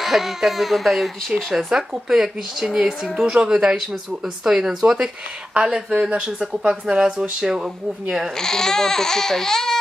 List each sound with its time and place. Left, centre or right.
0.0 s a woman's voice: centre; by 6.2 s right
6.9 s a woman's voice: centre
8.4 s speech: centre